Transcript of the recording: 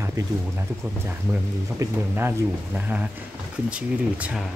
ไปดูนะทุกคนจ้ะเมืองนี้เขาเป็นเมืองน่าอยู่นะฮะขึ้นชื่อลือชา